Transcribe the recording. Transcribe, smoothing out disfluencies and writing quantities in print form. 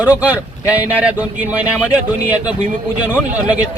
खरोखर या येणाऱ्या 2-3 महिन्यामध्ये दोन्ही याचं भूमिपूजन होऊन लगेच.